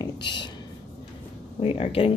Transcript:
We are getting